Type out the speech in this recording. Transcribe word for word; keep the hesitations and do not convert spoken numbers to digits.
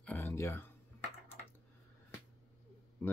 And yeah.